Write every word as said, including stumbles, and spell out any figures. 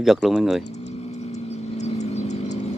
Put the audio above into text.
Giật luôn mọi người.